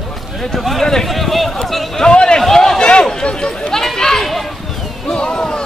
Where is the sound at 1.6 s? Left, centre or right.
Centre.